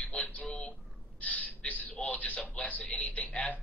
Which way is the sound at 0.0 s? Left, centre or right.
Left.